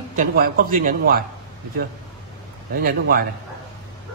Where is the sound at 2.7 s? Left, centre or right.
Right.